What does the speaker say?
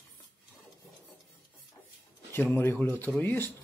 Терморегулятор есть.